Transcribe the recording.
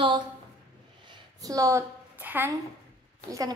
Floor 10. You're going to